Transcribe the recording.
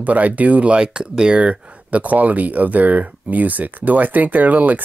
But I do like the quality of their music. Do I think they're a little